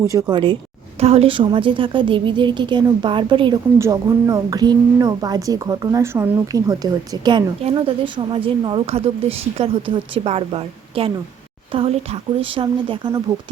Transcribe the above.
পুজো করে, তাহলে সমাজে থাকা দেবীদেরকে কেন বারবার এরকম জঘন্য, ঘৃণ্য, বাজে ঘটনার সম্মুখীন হতে হচ্ছে? কেন? কেন তাদের সমাজের নরখাদকদের শিকার হতে হচ্ছে বারবার? কেন? তাহলে ঠাকুরের সামনে দেখানো ভক্তি।